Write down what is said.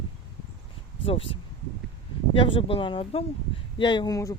Зовсім. Я вже була на одному, я його можу.